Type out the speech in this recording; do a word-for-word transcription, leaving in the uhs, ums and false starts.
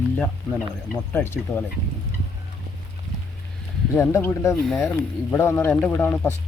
ഇല്ല എന്ന് തന്നെ പറയാം. മുട്ട അടിച്ചിട്ട പോലെ ആയിരിക്കും. പക്ഷേ എന്റെ വീടിന്റെ നേരം ഇവിടെ വന്നാൽ എന്റെ വീടാണ് ഫസ്റ്റ്.